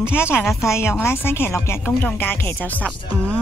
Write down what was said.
停車場嘅費用呢，星期六日公眾假期就15。